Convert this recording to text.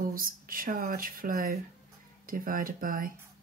Charge flow divided by